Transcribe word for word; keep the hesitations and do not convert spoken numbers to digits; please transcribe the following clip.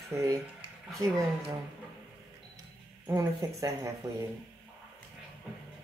Tree. She wins them. I'm gonna fix that hair for you.